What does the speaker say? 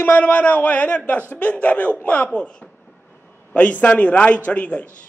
માનવાના હોય એને ડસ્ટબિન જેવી ઉપમા આપો છો. પૈસાની રાઈ ચડી ગઈ છે.